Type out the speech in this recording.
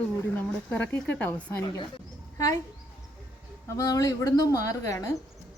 കൂടി നമ്മുടെ പിറക്കിക്കെട്ട് അവസാനിക്കണം. ഹായ്, അപ്പോൾ നമ്മൾ ഇവിടുന്ന് മാറുകയാണ്.